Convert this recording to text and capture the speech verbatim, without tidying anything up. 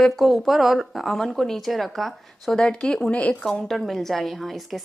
को ऊपर और अवन को नीचे रखा सो that कि उन्हें एक काउंटर मिल जाए यहाँ इसके।